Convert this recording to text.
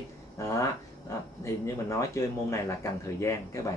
Đó. Thì như mình nói, chơi môn này là cần thời gian các bạn.